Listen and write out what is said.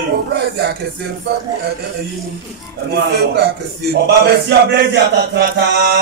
Ɔbrɛdze akɛseɛ no fa gu ɛyi mu. Efie wura akɛseɛ. Ɔba bɛsia brɛdze atatrataa.